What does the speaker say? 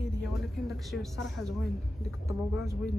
ولكن داكشي الصراحة زوين، ديك الطبوبه زوين.